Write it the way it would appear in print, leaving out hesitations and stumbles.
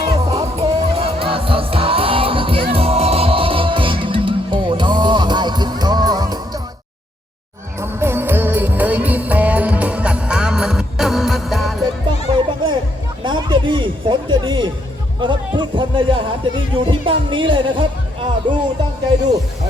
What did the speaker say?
สามโก โอ้นออายคิดต่อ คำเป็นเอ่ยเคยมีแฟนกัดตามมันธรรมดา เป็นบั้งไฟบั้งแรก น้ำจะดี ฝนจะดีนะครับพืชพันธุ์อาหารจะดีอยู่ที่บั้งนี้เลยนะครับดูตั้งใจดู